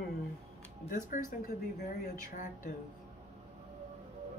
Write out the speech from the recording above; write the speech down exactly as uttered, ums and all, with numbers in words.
This person could be very attractive.